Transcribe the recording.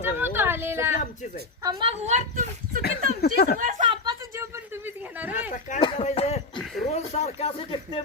त्याच्यामुळे तो आलेला. चुकी आमचीच आहे. हा, मग वर चुकी तुमचीच, वर सापाचा जीव पण तुम्हीच घेणार होय. आता काय करायचं, रोज सारखं असं टिकते.